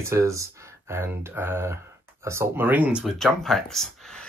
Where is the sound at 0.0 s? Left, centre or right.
Centre.